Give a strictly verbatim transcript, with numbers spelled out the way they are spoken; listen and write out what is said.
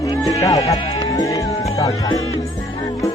สิบเก้าครับ สิบเก้าชัย